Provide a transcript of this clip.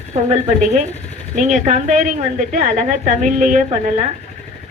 பொங்கல் பண்டிகை. நீங்கள் கம்பேரிங் வந்துட்டு அழகாக தமிழ்லேயே பண்ணலாம்.